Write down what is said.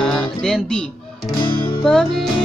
Then D.